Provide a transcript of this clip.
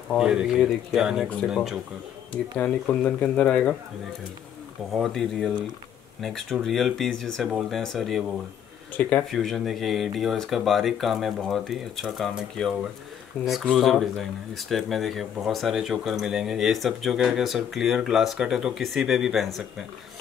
और ये देखिए नेक्स्ट चोकर, ये त्यानी कुंदन के अंदर आएगा। ये देखिए बहुत ही real, next to real piece जिसे बोलते हैं सर, ये वो है। ठीक है। फ्यूजन देखिए एडी और इसका बारीक काम है, बहुत ही अच्छा काम है किया हुआ है, एक्सक्लूसिव डिजाइन है। इस टाइप में देखिए बहुत सारे चोकर मिलेंगे। ये सब जो क्या है sir clear glass cut है तो किसी पे भी पहन सकते हैं।